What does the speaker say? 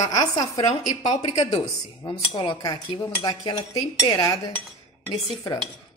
Açafrão e páprica doce. Vamos colocar aqui, vamos dar aquela temperada nesse frango.